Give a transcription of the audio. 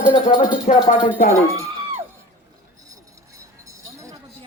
క్రమశిక్షణ పాటించాలి.